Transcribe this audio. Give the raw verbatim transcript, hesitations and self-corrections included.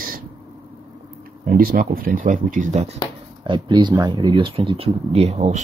On this mark of twenty-five, which is that, I place my radius twenty-two there also.